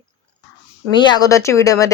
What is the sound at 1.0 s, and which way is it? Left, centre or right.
Speech, left.